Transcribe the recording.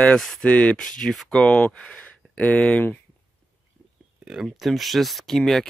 Protesty przeciwko tym wszystkim, jak